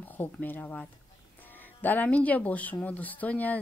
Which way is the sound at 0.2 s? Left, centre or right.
Left.